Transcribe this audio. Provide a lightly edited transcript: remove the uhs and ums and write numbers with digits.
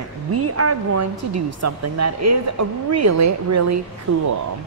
We are going to do something that is really, really cool.